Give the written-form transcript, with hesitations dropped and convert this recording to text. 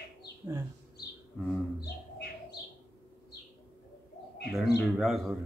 दंड व्यास हो।